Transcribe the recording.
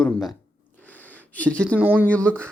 Ben. Şirketin 10 yıllık